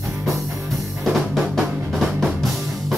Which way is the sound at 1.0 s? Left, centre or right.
Centre.